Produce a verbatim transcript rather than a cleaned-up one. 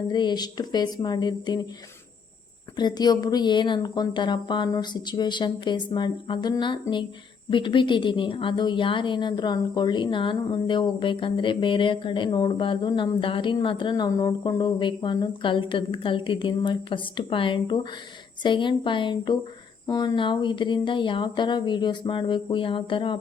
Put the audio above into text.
ಅಂದರೆ ಎಷ್ಟು ಫೇಸ್ ಮಾಡಿರ್ತೀನಿ. ಪ್ರತಿಯೊಬ್ಬರು ಏನು ಅಂದ್ಕೊತಾರಪ್ಪ ಅನ್ನೋ ಸಿಚುವೇಶನ್ ಫೇಸ್ ಮಾಡಿ ಅದನ್ನು ನೆ ಬಿಟ್ಬಿಟ್ಟಿದ್ದೀನಿ. ಅದು ಯಾರೇನಾದರೂ ಅಂದ್ಕೊಳ್ಳಿ, ನಾನು ಮುಂದೆ ಹೋಗ್ಬೇಕಂದ್ರೆ ಬೇರೆ ಕಡೆ ನೋಡಬಾರ್ದು, ನಮ್ಮ ದಾರಿನ ಮಾತ್ರ ನಾವು ನೋಡ್ಕೊಂಡು ಹೋಗಬೇಕು ಅನ್ನೋದು ಕಲ್ತದ್ದು ಕಲ್ತಿದ್ದೀನಿ first point. Second point, ನಾವು ಇದರಿಂದ ಯಾವ ಥರ ವೀಡಿಯೋಸ್ ಮಾಡಬೇಕು, ಯಾವ ಥರ.